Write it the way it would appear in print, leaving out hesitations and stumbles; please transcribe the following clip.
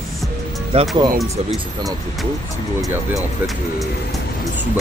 D'accord. Comment vous savez que c'est un entrepôt? Si vous regardez en fait le sous.